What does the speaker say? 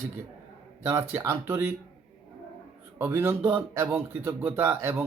জানাচ্ছি আন্তরিক অভিনন্দন এবং কৃতজ্ঞতা এবং।